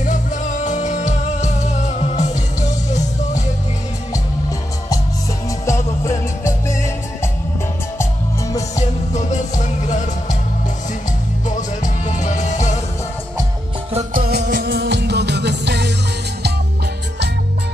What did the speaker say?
Hablar, y yo que estoy aquí, sentado frente a ti, me siento desangrar sin poder conversar, tratando de decir.